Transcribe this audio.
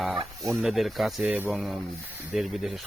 অন্যদের কাছে এবং দেশ বিদেশে।